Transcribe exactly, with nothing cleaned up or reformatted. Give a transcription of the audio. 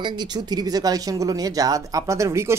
কিছু থ্রি পিসের কালেকশনগুলো নিয়ে, যা আপনাদের রিকোয়েস্ট।